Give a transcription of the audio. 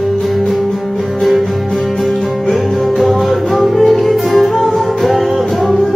เมื่อก่อนเราไม่คิดจะรักแต่เรา